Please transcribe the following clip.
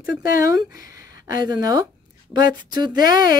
To down, I don't know. But today